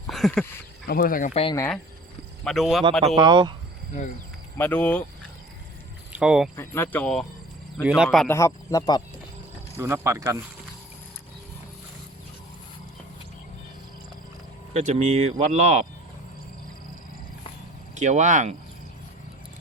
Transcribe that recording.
อำเภอสันกำแพงนะ มาดูครับ วัด มาดู ป่าเปา เออ มาดู ครับผม หน้าจอ อยู่หน้าปัดนะครับ หน้าปัด ดูหน้าปัดกัน ก็จะมีวัดรอบ เกียร์ว่าง